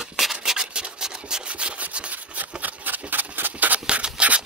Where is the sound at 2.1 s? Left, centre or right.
Right.